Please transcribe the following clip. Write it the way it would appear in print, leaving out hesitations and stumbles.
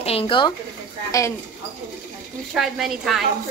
Angle, and we've tried many times.